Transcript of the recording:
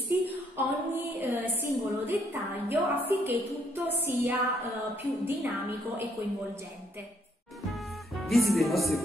Ogni singolo dettaglio affinché tutto sia più dinamico e coinvolgente. Visita i nostri.